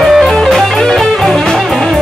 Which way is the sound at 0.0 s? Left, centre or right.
Centre.